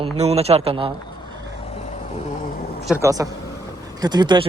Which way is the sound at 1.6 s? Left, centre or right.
Left.